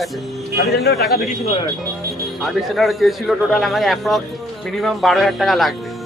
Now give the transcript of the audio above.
Service সেন্টারে টাকা বেশি ছিল। সার্ভিস সেন্টারে চেয়েছিল টোটাল আমাদের অ্যাপ্রক্স মিনিমাম 12,000 টাকা লাগবে।